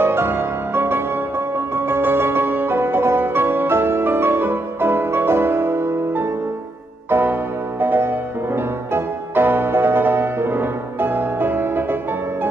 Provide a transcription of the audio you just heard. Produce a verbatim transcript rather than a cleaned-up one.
(no speech)